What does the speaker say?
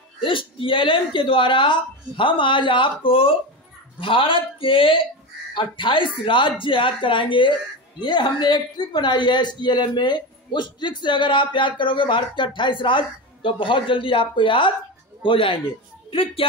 इस TLM के द्वारा हम आज आपको भारत के 28 राज्य याद कराएंगे। ये हमने एक ट्रिक बनाई है इस TLM में। उस ट्रिक से अगर आप याद करोगे भारत के 28 राज्य तो बहुत जल्दी आपको याद हो जाएंगे। ट्रिक क्या?